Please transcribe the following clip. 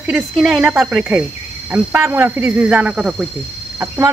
Fridge কিনে আইনা তারপরে খাইও। আমি পারবো না ফ্রিজ মিরিজ আনার কথা কইতে। আর তোমার।